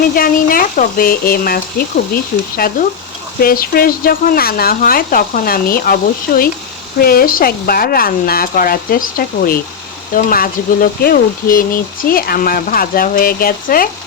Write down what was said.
জানি না, তবে এই মাছটি খুবই সুস্বাদু। ফ্রেশ ফ্রেশ যখন আনা হয় তখন আমি অবশ্যই ফ্রেশ একবার রান্না করার চেষ্টা করি। তো মাছগুলোকে উঠিয়ে নিচ্ছি, আমার ভাজা হয়ে গেছে।